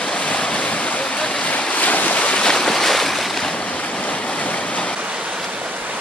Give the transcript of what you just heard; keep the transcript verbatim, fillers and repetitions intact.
(no speech)